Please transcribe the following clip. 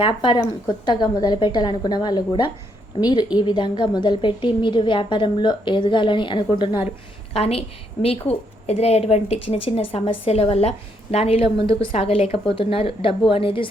వ్యాపారం కొత్తగా మొదలు పెట్టాలనుకున్న వాళ్ళు కూడా మీరు ఈ విధంగా మొదలుపెట్టి మీరు వ్యాపారంలో ఎదగాలని అనుకుంటున్నారు. కానీ మీకు ఎదురయ్యేటువంటి చిన్న చిన్న సమస్యల వల్ల దానిలో ముందుకు సాగలేకపోతున్నారు. డబ్బు అనేది.